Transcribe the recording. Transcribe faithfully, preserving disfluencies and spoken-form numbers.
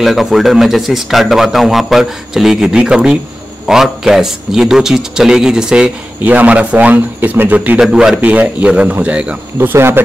Colour का folder. मैं जैसे स्टार्ट दबाता हूँ वहाँ पर चलेगी रिकवरी और कैश, ये दो चीज़ चलेगी, जिससे ये हमारा फ़ोन इसमें जो T W R P है ये रन हो जाएगा। दोस्तों यहाँ पे।